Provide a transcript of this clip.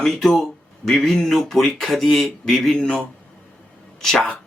আমি তো বিভিন্ন পরীক্ষা দিয়ে বিভিন্ন।